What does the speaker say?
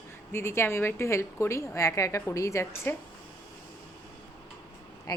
দিদিকে আমি এবার একটু হেল্প করি, ও একা একা করেই যাচ্ছে।